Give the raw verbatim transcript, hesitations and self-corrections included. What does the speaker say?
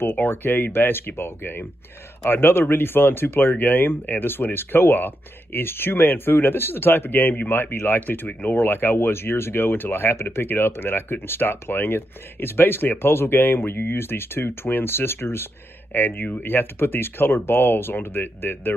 Arcade basketball game. Another really fun two-player game, and this one is co-op, is Chew Man Fu. Now, this is the type of game you might be likely to ignore, like I was years ago until I happened to pick it up and then I couldn't stop playing it. It's basically a puzzle game where you use these two twin sisters, and you, you have to put these colored balls onto the, the, their